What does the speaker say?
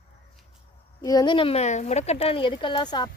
இது வந்து நம்ம முடக்கட்டான் எதுக்கெல்லாம்.